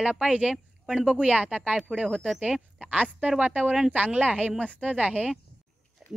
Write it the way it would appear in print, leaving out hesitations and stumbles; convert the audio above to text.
पाहिजे, पण बघूया आता काय पुढे होतं ते. आज तर वातावरण चांगलं आहे, मस्तच आहे.